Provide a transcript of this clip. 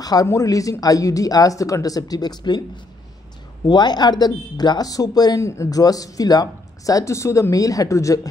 Hormone releasing IUD as the contraceptive? Explain. Why are the grasshopper and Drosophila said to show the male